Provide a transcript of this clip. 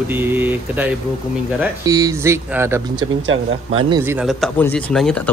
Di kedai Bro Kuming Garage. Zik dah bincang-bincang dah. Mana Zik nak letak pun Zik sebenarnya tak tahu.